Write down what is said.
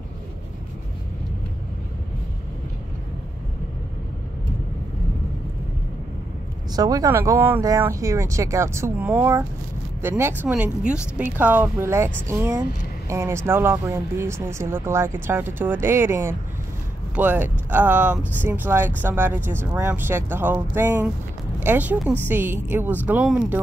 So we're going to go on down here and check out two more. The next one, it used to be called Relax Inn, and it's no longer in business. It looked like it turned into a dead end. But seems like somebody just ramshacked the whole thing. As you can see, it was gloom and doom.